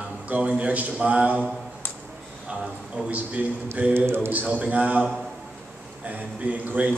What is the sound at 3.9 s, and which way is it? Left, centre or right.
Speech, right.